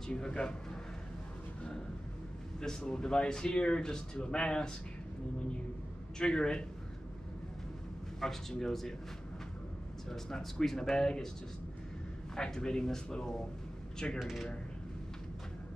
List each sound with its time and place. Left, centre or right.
0.1 s speech: centre
2.6 s speech: centre
6.1 s speech: centre
8.2 s speech: centre
10.0 s speech: centre
12.4 s speech: centre